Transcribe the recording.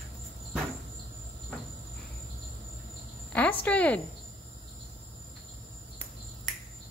Astrid!